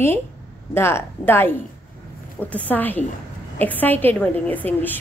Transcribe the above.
दाई, उत्साही, एक्साइटेड बोलेंगे इसे इंग्लिश।